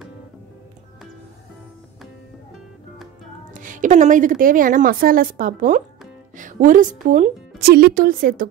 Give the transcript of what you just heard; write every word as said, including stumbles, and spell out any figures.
இப்போ நம்ம இதுக்கு தேவையான மசாலாஸ் பார்ப்போம். ஒரு ஸ்பூன் சில்லித்தூள் சேர்த்து.